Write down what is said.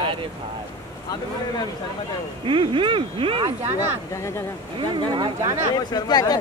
अरे भाई। जाना। जाना।